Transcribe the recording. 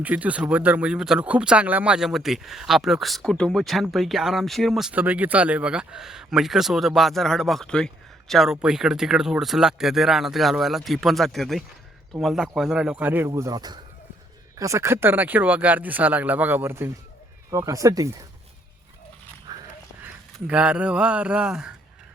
25-30 रुपये दर. म्हणजे मित्रांनो, खूप चांगला आहे माझ्या मते. आपलं कुटुंब छानपैकी आरामशीर मस्तपैकी चालू आहे बघा. म्हणजे कसं होतं, बाजार हाट बघतोय, 4 रुपये इकडं तिकडं थोडंसं लागते ते रानात घालवायला, ती पण जाते ते. तुम्हाला दाखवायला राहिलो का रेड गुजरात कसा खतरनाक हिरवा गार दिसायला लागला बघा बरं तुम्ही. हो का सेटिंग गारवारा.